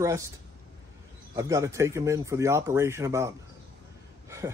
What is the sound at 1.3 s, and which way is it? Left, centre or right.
Speech, centre.